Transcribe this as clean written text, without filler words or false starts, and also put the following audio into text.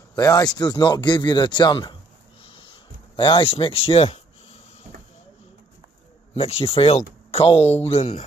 The ice does not give you the tan. The ice makes you feel cold and